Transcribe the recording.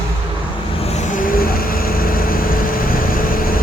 (no speech)